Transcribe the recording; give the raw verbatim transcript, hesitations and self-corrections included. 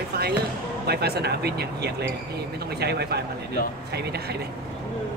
Wi-Fi ก็ Wi-Fi สนามบินอย่างเหียกเลยพี่ไม่ต้องไปใช้ Wi-Fi มาเลย เหรอ ใช้ไม่ได้เลย